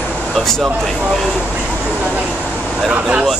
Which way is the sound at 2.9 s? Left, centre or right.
Centre.